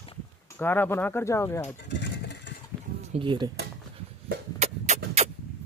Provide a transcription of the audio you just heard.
गारा बनाकर जाओगे आज? ये रे।